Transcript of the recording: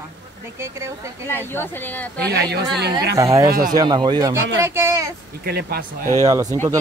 ¿De qué cree usted que es La Jocelyn anda toda La Jocelyn, Ajá, esa sí anda jodida. ¿Qué cree que es? ¿Y qué le pasó? A las 5 de